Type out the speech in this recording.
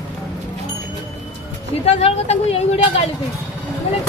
ସିଧାସଳଖ ତାଙ୍କୁ ଏଇଭଳିଆ ଗାଳି ଦେଇଛି।